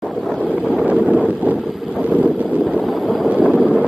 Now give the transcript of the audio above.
(no speech)